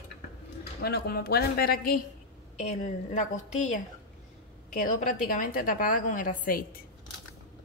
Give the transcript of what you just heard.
Bueno, como pueden ver aquí, la costilla quedó prácticamente tapada con el aceite.